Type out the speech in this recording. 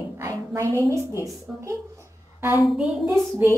My name is this. Okay, and in this way.